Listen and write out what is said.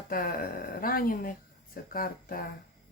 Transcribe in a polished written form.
Карта ранених, це карта.